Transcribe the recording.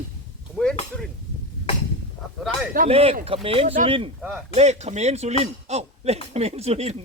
เขมรสุรินทร์ ตัวได้ เลขเขมรสุรินทร์เลขเขมรสุรินทร์เอ้าเลขเขมรสุรินทร์